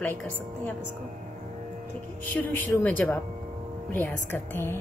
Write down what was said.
Apply कर सकते हैं आप इसको, ठीक है। शुरू शुरू में जब आप रियाज़ करते हैं।